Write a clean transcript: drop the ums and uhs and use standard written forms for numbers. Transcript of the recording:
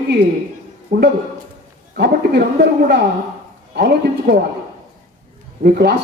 ఉండదు. కాబట్టి మీరందరూ కూడా ఆలోచించుకోవాలి. మీ క్లాస్.